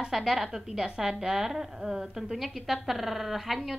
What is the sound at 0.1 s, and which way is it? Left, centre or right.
A woman's voice, centre.